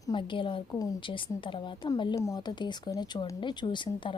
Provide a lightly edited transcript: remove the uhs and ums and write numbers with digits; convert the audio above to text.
మగ్గేల వరకు ఉంచేసిన తర్వాత మళ్ళీ మూత తీసుకొని చూడండి. చూసిన తర్వాత.